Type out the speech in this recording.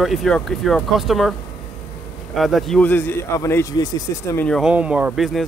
If you're a customer that uses have an HVAC system in your home or business.